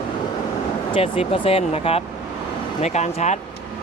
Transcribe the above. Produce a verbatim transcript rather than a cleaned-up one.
เจ็ดสิบเปอร์เซ็นต์นะครับ ในการชาร์จ